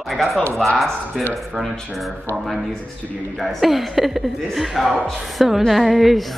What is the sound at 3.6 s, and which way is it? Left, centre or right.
A woman's voice, centre.